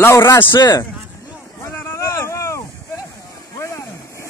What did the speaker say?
Law raşi.